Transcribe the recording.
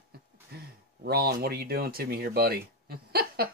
Ron, what are you doing to me here, buddy?